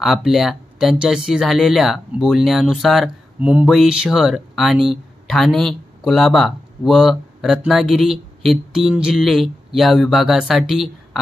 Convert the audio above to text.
आपल्या त्यांच्याशी झालेल्या बोलण्यानुसार मुंबई शहर आणि ठाणे, कुलाबा व रत्नागिरी हे तीन जिल्हे या विभागासाठी.